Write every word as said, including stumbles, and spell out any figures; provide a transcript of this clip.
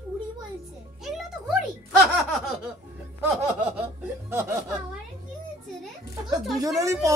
ঘুড়ি বলছে, এগুলো তো ঘুড়ি। পাওয়ারের কি হয়েছে রে? দুজনেরই।